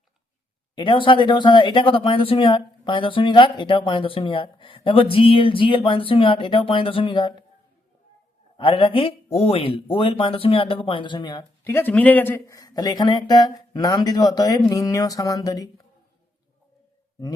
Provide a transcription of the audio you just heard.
এটাও 7, এটাও 7, এটা কত? 5.8, 5.8, এটাও 5.8। দেখো জিএল, জিএল 5.8, এটাও 5.8, আর এটা কি? ওএল, ওএল 5.8, দেখো 5.8, ঠিক আছে, মিলে গেছে। তাহলে এখানে একটা নাম দিয়ে দেবো, অতএব নির্ণেয় সামান্তরিক।